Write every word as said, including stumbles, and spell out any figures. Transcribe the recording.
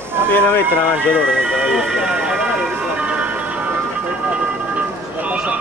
Viene a mettere una mangiatora dentro la via.